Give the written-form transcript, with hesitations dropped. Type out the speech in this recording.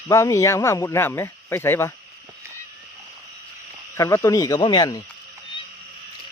บ่าวมียางมามุดน้ำไหมไปใส่ปะ คันว่าตัวนี้ก็บ่แม่นนี่